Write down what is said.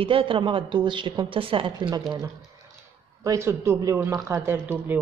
راه ما غدوزش لكم حتى ساعة المكانة. بغيتو دوبليو المقادير دوبليو.